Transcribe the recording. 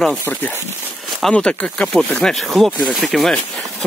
Транспорте. А ну так, как капот, так, знаешь, хлопнет, так, таким, знаешь,